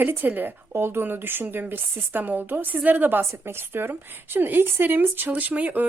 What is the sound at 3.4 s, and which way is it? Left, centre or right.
A woman's voice, right.